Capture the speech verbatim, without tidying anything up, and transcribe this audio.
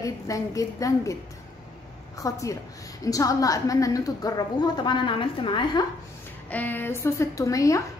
جدا جدا جدا، خطيرة. ان شاء الله أتمنى ان انتوا تجربوها. طبعا أنا عملت معاها آه صوص التوميه.